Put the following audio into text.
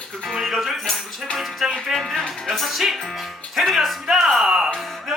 그 꿈을 이뤄줄 대한민국 최고의 직장인 밴드 6시 퇴근이었습니다. 네.